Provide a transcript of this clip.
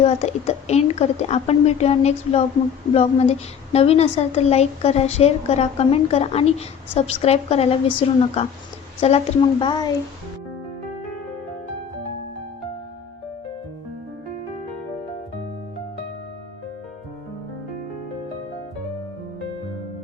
आता इथं एंड करते. आपण भेटूया नेक्स्ट ब्लॉगमध्ये. नवीन असाल तर लाईक करा, शेअर करा, कमेंट करा आणि सबस्क्राईब करायला विसरू नका. चला तर मग बाय.